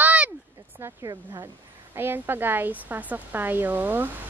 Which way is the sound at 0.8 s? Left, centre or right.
Right.